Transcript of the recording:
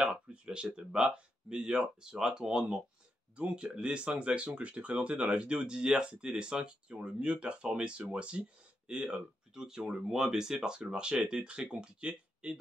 Plus tu l'achètes bas, meilleur sera ton rendement. Donc les 5 actions que je t'ai présentées dans la vidéo d'hier, c'était les 5 qui ont le mieux performé ce mois-ci et plutôt qui ont le moins baissé parce que le marché a été très compliqué. Et